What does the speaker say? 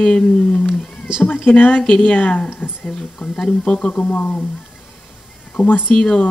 Yo más que nada quería contar un poco cómo ha sido.